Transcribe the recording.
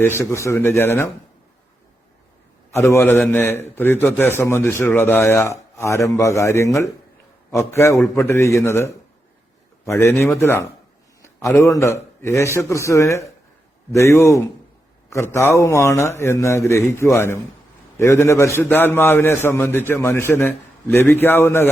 യേശുക്രിസ്തുവിന്റെ ജനനം, അതുപോലെ തന്നെ ത്രിത്വത്തെ സംബന്ധിച്ചുള്ളതായ ആരംഭ കാര്യങ്ങൾ ഒക്കെ ഉൾപ്പെട്ടിരിക്കുന്നത് പഴയ നിയമത്തിലാണ്. അതുകൊണ്ട് യേശുക്രിസ്തുവിന് ദൈവവും കർത്താവുമാണ് എന്ന് ഗ്രഹിക്കുവാനും ദൈവത്തിന്റെ പരിശുദ്ധാത്മാവിനെ സംബന്ധിച്ച് മനുഷ്യന് ലഭിക്കാവുന്ന